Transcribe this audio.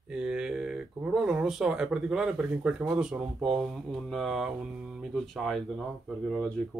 E come ruolo non lo so, è particolare perché in qualche modo sono un po' un middle child, no? Per dirlo alla J.